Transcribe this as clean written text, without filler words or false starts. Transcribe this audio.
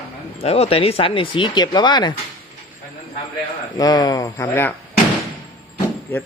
แล้วแต่นิสสันนี่สีเก็บแล้วว่าเนี่ย อันนั้นทำแล้วอ่ะ อ๋อทำแล้ว